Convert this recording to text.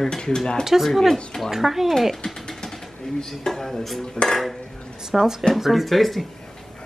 To that I just want to try it. Smells good. Pretty tasty.